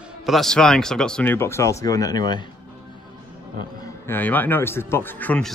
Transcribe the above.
But that's fine because I've got some new box oil to go in it anyway. But, yeah, you might notice this box crunches.